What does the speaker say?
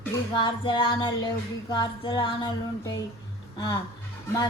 ఈ కార్తెల ఆనలు లేవు, ఈ కార్తెల ఆనలు ఉంటాయి. మా.